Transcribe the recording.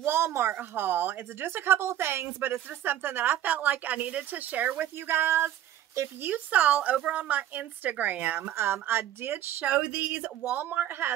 Walmart haul. It's just a couple of things, but it's just something that I felt like I needed to share with you guys. If you saw over on my Instagram, I did show these. Walmart has